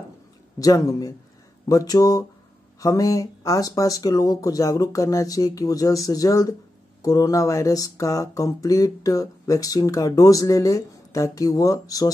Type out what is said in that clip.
जंग में। बच्चों, हमें आसपास के लोगों को जागरूक करना चाहिए कि वो जल्द से जल्द कोरोना वायरस का कंप्लीट वैक्सीन का डोज ले ले ताकि वह स्वस्थ।